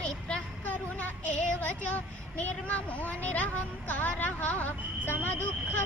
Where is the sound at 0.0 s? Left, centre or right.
Centre.